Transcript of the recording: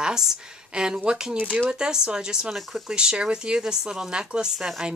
And what can you do with this? Well, I just want to quickly share with you this little necklace that I